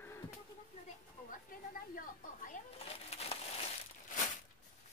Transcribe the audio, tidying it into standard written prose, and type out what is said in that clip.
いただけますので、お忘れのないようお早めに。